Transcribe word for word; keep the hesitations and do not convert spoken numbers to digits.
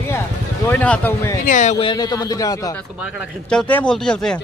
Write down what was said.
रोज नहाता हूँ मैं। नहीं आया हुआ यार, नहीं तो मंदिर जाना था। चलते हैं, बोलते चलते हैं।